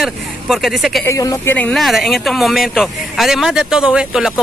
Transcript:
Porque dice que ellos no tienen nada en estos momentos. Además de todo esto, la